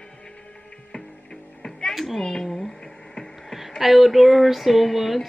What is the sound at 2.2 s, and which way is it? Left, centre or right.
Speech, centre.